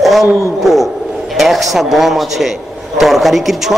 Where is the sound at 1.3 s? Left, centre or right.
Centre.